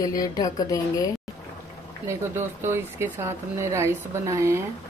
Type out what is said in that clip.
के लिए ढक देंगे। देखो दोस्तों, इसके साथ हमने राइस बनाए हैं।